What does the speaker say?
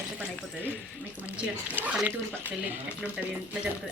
అయితే పని అయిపోతుంది. మీకు మంచిగా పల్లెటూరు పెళ్ళి ఎట్లుంటుంది, ఎట్లా జరుగుతుంది.